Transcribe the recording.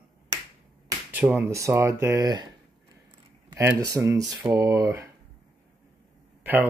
Two on the side there. Andersons for parallel.